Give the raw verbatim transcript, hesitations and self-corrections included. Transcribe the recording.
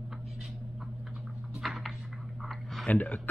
And a